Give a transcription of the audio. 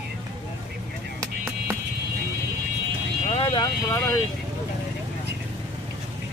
Bank খোলা।